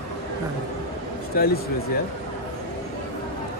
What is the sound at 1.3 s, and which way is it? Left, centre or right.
Speech, left.